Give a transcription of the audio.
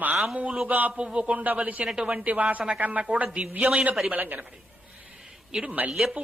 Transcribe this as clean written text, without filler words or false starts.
మామూలుగా పువ్వుకుండవలసినటువంటి వాసన కన్నా కూడా దివ్యమైన పరిమళం కనపడింది. ఇటు మల్లె పువ్వు.